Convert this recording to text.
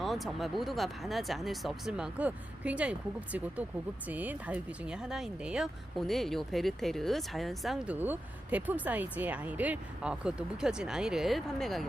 정말 모두가 반하지 않을 수 없을 만큼 굉장히 고급지고 또 고급진 다육이 중에 하나인데요. 오늘 요 베르테르 자연 쌍두 대품 사이즈의 아이를 그것도 묵혀진 아이를 판매 가격